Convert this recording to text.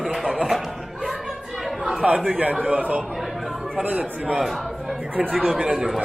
그러다가 반응이 안 좋아서 사라졌지만 극한 직업이라는 영화.